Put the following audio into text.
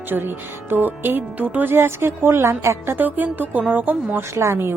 চচ্চড়ি। তো এই দুটো যে আজকে করলাম, একটাতেও কিন্তু কোনো রকম মশলা আমি